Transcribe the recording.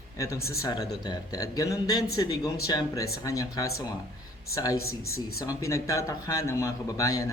Etong si Sara Duterte. At ganun din si Digong syempre sa kanyang kaso nga sa ICC. So ang pinagtatakhan ng mga kababayan.